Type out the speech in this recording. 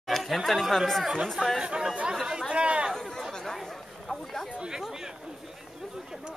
Kennt ihr nicht mal ein bisschen für uns pfeifen?